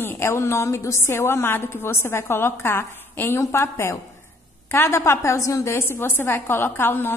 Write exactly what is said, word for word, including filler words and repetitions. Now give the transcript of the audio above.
É o nome do seu amado que você vai colocar em um papel. Cada papelzinho desse você vai colocar o nome.